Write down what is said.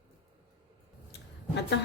आता.